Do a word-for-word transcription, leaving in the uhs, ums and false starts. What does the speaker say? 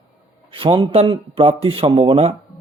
সন্তান প্রাপ্তির সম্ভাবনা।